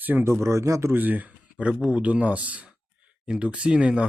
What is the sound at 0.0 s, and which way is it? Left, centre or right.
Speech, right.